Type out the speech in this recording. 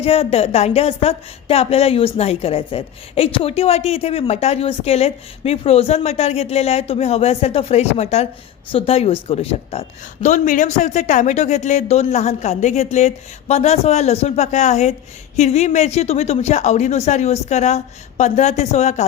ज्या दांड्या असतात त्या आपल्याला यूज नाही करायच्या आहेत. एक छोटी वाटी इथे मी मटार यूज केलेत. मी फ्रोझन मटार घेतलेले आहे. तुम्ही हवे असेल तर फ्रेश मटारसुद्धा यूज करू शकतात. 2 मीडियम साईजचे टॅमॅटो घेतले, 2 लहान कांदे घेतलेत, 15-16 लसूण पाकळ्या आहेत. हिरवी मिरची तुम्ही तुमच्या आवडीनुसार यूज करा. 15 ते 16.